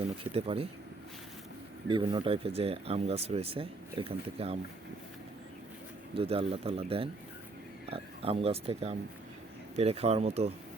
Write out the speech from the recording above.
যেন খেতে পারি। বিভিন্ন টাইপের যে আম গাছ রয়েছে, এখান থেকে আম যদি আল্লাহ তাআলা দেন, আর আম গাছ থেকে আম পেড়ে খাওয়ার মতো।